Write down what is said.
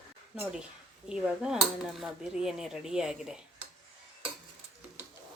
ನೋಡಿ, ಇವಾಗ ನಮ್ಮ ಬಿರಿಯಾನಿ ರೆಡಿಯಾಗಿದೆ.